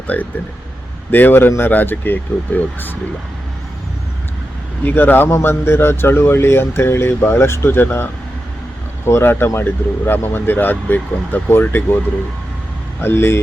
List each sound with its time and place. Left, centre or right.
0.1 s speech: centre
4.8 s speech: left
13.0 s speech: left